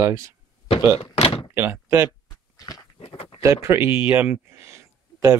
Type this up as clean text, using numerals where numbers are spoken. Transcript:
Those, but you know, they're pretty, they're